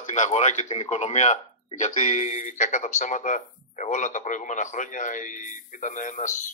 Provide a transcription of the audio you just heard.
Την αγορά και την οικονομία, γιατί κακά τα ψέματα όλα τα προηγούμενα χρόνια ήταν ένας